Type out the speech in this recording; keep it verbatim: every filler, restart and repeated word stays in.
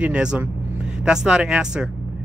That's not an answer.